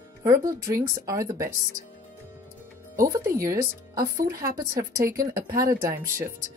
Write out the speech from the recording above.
Herbal drinks are the best. Over the years, our food habits have taken a paradigm shift.